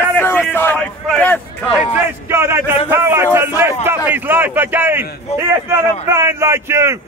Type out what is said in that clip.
Reality is, my friend, is this God had the power to lift up his life again. He is not a man like you.